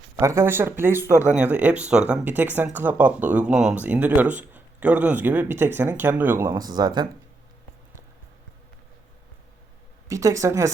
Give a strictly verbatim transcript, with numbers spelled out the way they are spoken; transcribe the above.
Arkadaşlar, Play Store'dan ya da App Store'dan Bitexen Club adlı uygulamamızı indiriyoruz. Gördüğünüz gibi Bitexen'in kendi uygulaması zaten. Bitexen.